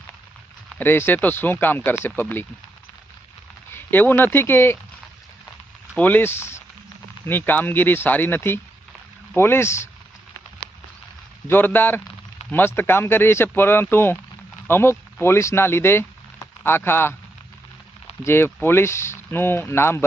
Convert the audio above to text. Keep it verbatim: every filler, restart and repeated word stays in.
રહેશે તો શું કામ કરશે પબ્લિક? એવું નથી કે પોલીસની કામગીરી સારી નથી. પોલીસ જોરદાર મસ્ત કામ કરી રહી છે, પરંતુ અમુક પોલીસના લીધે આખા જે પોલીસનું નામ.